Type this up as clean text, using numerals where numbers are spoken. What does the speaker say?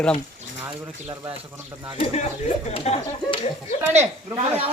నాది కూడా killer bye Ashok ఉంటుంది, నాది కూడా.